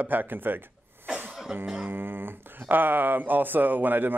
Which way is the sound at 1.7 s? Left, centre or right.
Right.